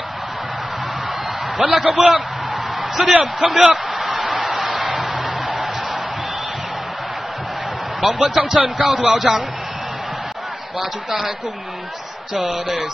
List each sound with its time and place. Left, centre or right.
1.6 s a man's voice: centre
3.7 s a sound: centre
4.3 s music: centre
5.4 s music: centre
8.0 s a man's voice: centre
10.8 s a man's voice: centre
12.4 s a man's voice: centre